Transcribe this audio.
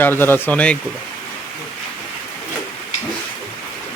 Charger আছে অনেকগুলো।